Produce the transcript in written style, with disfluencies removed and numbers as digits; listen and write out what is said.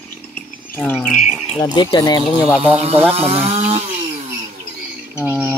Lên tiếp cho anh em cũng như bà con cô bác mình.